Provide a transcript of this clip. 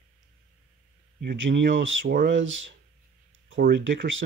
Eugenio Suarez, Corey Dickerson.